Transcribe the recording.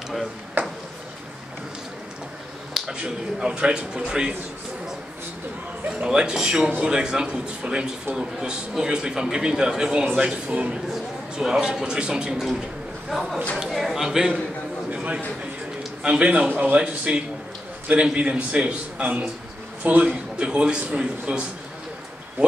Actually, I'll try to portray, I would like to show good examples for them to follow, because obviously if I'm giving that, everyone would like to follow me. So I have to portray something good. And then I would like to say, let them be themselves and follow the Holy Spirit, because what